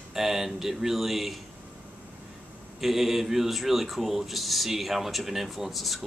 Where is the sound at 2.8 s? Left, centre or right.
Centre.